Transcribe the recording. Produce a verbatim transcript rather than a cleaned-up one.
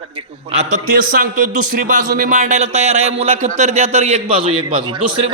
आता तेच सांगतोय, दुसरी बाजू मी मांडायला तयार आहे. मुलाखत तर द्या तर एक बाजू, एक बाजू दुसरी.